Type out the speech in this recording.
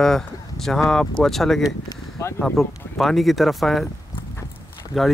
जहाँ आपको अच्छा लगे आप लोग पानी की तरफ आए गाड़ी।